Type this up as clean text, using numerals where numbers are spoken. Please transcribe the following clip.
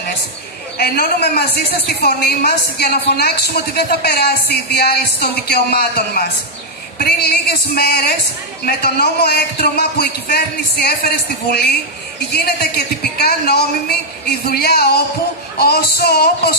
Ενώνουμε μαζί σας τη φωνή μας για να φωνάξουμε ότι δεν θα περάσει η διάλυση των δικαιωμάτων μας. Πριν λίγες μέρες, με το νόμο έκτρωμα που η κυβέρνηση έφερε στη Βουλή, γίνεται και τυπικά νόμιμη η δουλειά όπου, όσο, όπως.